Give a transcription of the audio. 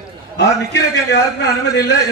நிக்கிறதுக்கு எங்க யாருக்குமே அனுமதி இல்லை.